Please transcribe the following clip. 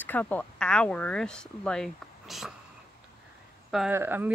Couple hours, like, but I'm